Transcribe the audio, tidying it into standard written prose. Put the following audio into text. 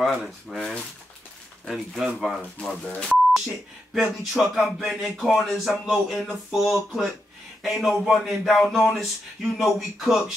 Violence, man. Any gun violence, my bad. Shit, Bentley truck, I'm bending corners, I'm low in the full clip. Ain't no running down on us, you know we cook.